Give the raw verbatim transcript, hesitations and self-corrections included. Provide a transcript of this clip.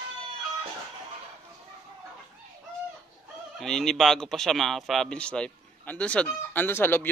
Naninibago pa siya mga province life. Andun sa, andun sa loob.